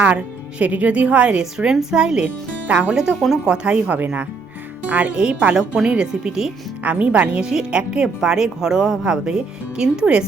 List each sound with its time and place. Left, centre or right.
0.2 s a woman's voice: right
1.5 s speech: centre
2.2 s speech: right
2.9 s a woman's voice: centre
6.8 s a woman's voice: right